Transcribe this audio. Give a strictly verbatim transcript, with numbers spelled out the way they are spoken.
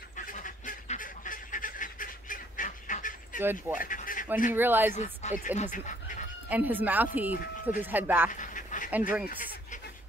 Good boy. When he realizes it's in his in his mouth, he puts his head back and drinks.